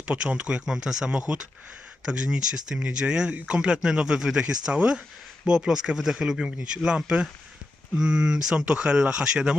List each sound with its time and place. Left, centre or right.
0.0 s speech: right
0.6 s speech: centre